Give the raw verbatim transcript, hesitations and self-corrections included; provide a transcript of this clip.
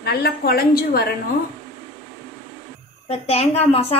நல்லா குழஞ்சு வரணும். இப்போ தேங்காய் மசாலா.